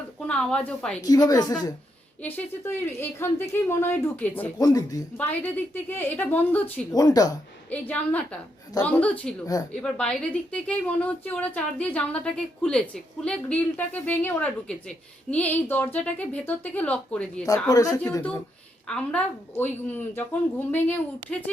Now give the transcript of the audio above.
কোনো আওয়াজও পাইনি। কিভাবে এসেছে? এসেছে তো এখান থেকেই মনে হয় ঢুকেছে। মানে কোন দিক দিয়ে? বাইরের দিক থেকে। এটা বন্ধ ছিল। কোনটা? এই জানলাটা বন্ধ ছিল। হ্যাঁ। এবার বাইরের দিক থেকেই মনে হচ্ছে ওরা চার দিয়ে জানলাটাকে খুলেছে, খুলে গ্রিলটাকে ভেঙে ওরা ঢুকেছে, নিয়ে এই দরজাটাকে ভেতর থেকে লক করে দিয়েছে। আমরা তারপর এসে কি যেহেতু দেখলেন? আমরা ওই যখন ঘুম ভেঙে উঠেছি।